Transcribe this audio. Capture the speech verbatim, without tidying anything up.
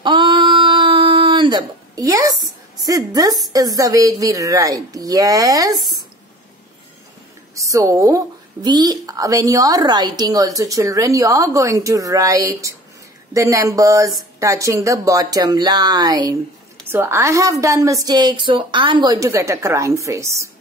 On the, yes. See, this is the way we write. Yes. So, we, when you are writing also, children, you are going to write the numbers touching the bottom line. So, I have done mistake, so I am going to get a crying face.